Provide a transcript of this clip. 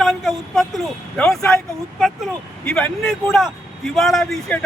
పారిశ్రామిక ఉత్పత్తులు, వ్యవసాయక ఉత్పత్తులు ఇవన్నీ కూడా దివాళా తీసేట.